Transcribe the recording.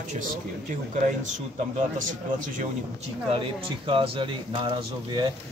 Česky. U těch Ukrajinců tam byla ta situace, že oni utíkali, přicházeli nárazově.